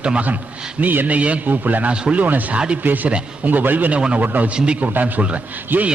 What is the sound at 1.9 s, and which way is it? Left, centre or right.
Speech, right.